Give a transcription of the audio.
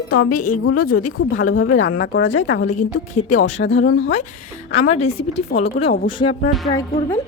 তবে এগুলো যদি খুব ভালোভাবে রান্না করা যায় তাহলে কিন্তু খেতে অসাধারণ হয়। আমার রেসিপিটি ফলো করে অবশ্যই আপনারা ট্রাই করবেন।